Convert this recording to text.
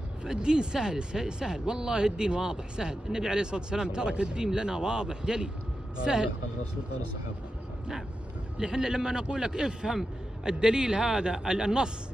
فالدين سهل سهل، والله الدين واضح سهل. النبي عليه الصلاة والسلام ترك الدين لنا واضح جلي سهل. قال الرسول قال الصحابة. نعم، نحن لما نقول لك افهم الدليل هذا النص.